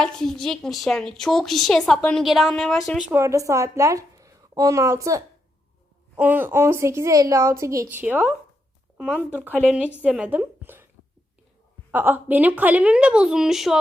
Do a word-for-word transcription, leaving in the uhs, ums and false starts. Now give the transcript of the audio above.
Düzeltilecekmiş yani. Çoğu kişi hesaplarını geri almaya başlamış. Bu arada saatler on altı on sekize elli altı geçiyor. Aman dur, kalemle çizemedim. Aa, benim kalemim de bozulmuş şu.